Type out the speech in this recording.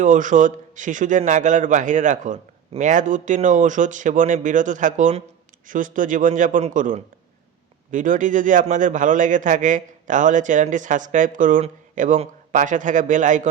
ঔষধ শিশুদের নাগালের বাহিরে রাখুন। মেয়াদ উত্তীর্ণ ঔষধ সেবনে বিরত থাকুন। সুস্থ জীবনযাপন করুন। ভিডিওটি যদি আপনাদের ভালো লেগে থাকে, তাহলে চ্যানেলটি সাবস্ক্রাইব করুন এবং পাশে থাকা বেল আইকন।